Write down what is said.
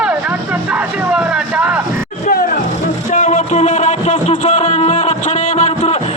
ಹೋರಾಟ. ವಕೀಲ ರಾಕೇಶ್ ಕಿಶೋರನ್ನು ರಕ್ಷಣೆ ಮಾಡುತ್ತಿರುವ.